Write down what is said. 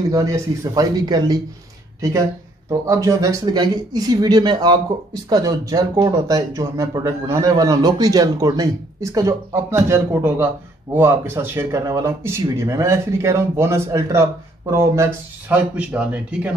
लगा लिया, इसकी सफाई भी कर ली, ठीक है। तो अब जो है वैक्स लगाएंगे। इसी वीडियो में आपको इसका जो जेल कोट होता है, जो मैं प्रोडक्ट बनाने वाला हूँ, locally gel coat नहीं, इसका जो अपना जेल कोट होगा वो आपके साथ शेयर करने वाला हूँ इसी वीडियो में। मैं ऐसे ही कह रहा हूँ bonus ultra pro max सब कुछ डालने, ठीक है ना।